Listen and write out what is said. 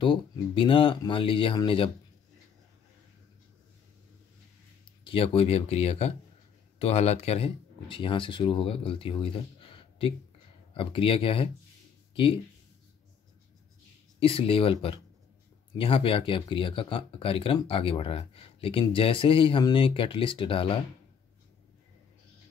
तो बिना मान लीजिए हमने जब किया कोई भी अभिक्रिया का, तो हालात क्या रहे, कुछ यहाँ से शुरू होगा, गलती हो गई था, ठीक। अभिक्रिया क्या है कि इस लेवल पर यहाँ पे आके अभिक्रिया का कार्यक्रम आगे बढ़ रहा है, लेकिन जैसे ही हमने कैटलिस्ट डाला।